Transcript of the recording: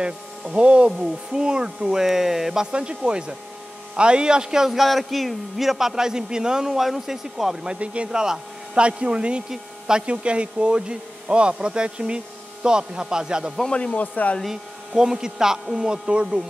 Roubo, furto, bastante coisa. Aí acho que as galera que vira pra trás empinando, aí eu não sei se cobre, mas tem que entrar lá. Tá aqui o link, tá aqui o QR Code, ó, Protect Me, top, rapaziada. Vamos ali mostrar ali como que tá o motor do